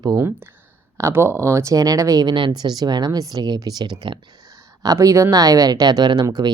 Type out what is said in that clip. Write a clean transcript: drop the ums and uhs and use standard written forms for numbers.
പോവും. അപ്പോൾ ചേനയുടെ വേവിനനുസരിച്ച് വേണം വിസിൽ കേൾപ്പിച്ചെടുക്കാൻ. അപ്പോൾ ഇതൊന്നായി വരട്ടെ, അതുവരെ നമുക്ക്.